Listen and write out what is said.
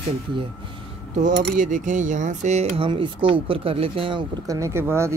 चलती है। तो अब ये देखें, यहाँ से हम इसको ऊपर कर लेते हैं। ऊपर करने के बाद।